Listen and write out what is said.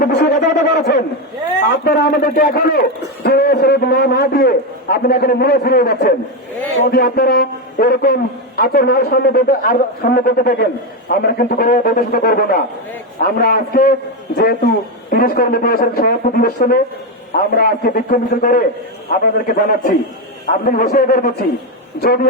বিশ্বাসঘাতকতা করেছেন। আপনারা আমাদেরকে এখনো জেলে ফেরত না দিয়ে আপনারা এখনো মূল্য ফিরে যাচ্ছেন। যদি আপনারা এরকম আচরণ আর সামনে করতে থাকেন, আমরা কিন্তু কোনো বরদাস্ত করবো না। আমরা আজকে যেহেতু 30 কর্মী দিবসের সমাপ্তি দিবস ছিল, আমরা আজকে বিক্ষোভ মিছিল করে আপনাদেরকে জানাচ্ছি, আপনি ঘোষণা করে দিচ্ছি, যদি।